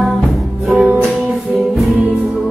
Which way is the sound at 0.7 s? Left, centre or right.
Right.